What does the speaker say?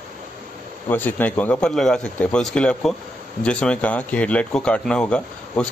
बस इतना ही कहूँगा, पर लगा सकते हैं। पर उसके लिए आपको जैसे मैं कहा कि हेडलाइट को काटना होगा।